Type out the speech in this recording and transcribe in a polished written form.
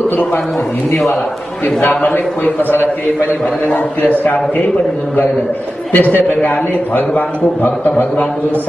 रूपमा जुन हिँड्नेवाला त्यो ब्राह्मणले कोही कसैलाई केही पनि भनेन, तिरस्कार केही पनि जुन गरेन। त्यस्तै प्रकारले भगवानको भक्त, भगवानको जुन।